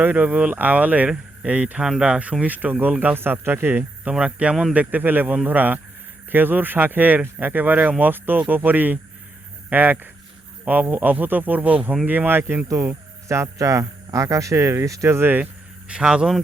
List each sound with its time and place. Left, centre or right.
0.0 s speech: right
4.1 s speech: centre; by 15.4 s right
15.9 s speech: centre